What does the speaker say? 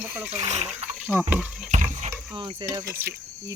ಹಾಂ. சரியா போச்சு.